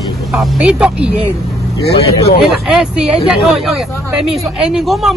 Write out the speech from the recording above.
Papito y él. Sí, ella, oye, permiso, en ningún momento.